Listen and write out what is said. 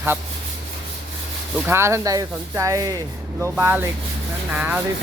ครับ ลูกค้าท่านใดสนใจ roll bar เหล็กหนาๆ